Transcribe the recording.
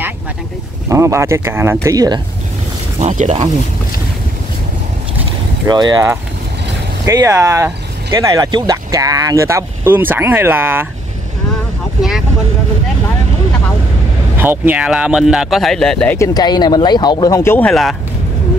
Đó, ba trái cà là ký rồi đó. Quá trời đã luôn. Rồi cái này là chú đặt cà người ta ươm sẵn hay là hột nhà của mình rồi mình đem lại muốn ta bầu? Hột nhà là mình có thể để trên cây này mình lấy hột được không chú, hay là?